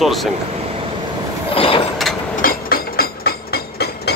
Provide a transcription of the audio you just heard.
Sourcing.